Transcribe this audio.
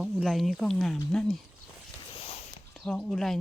อุไรนี่ก็งามนะนี่ ทองอุไร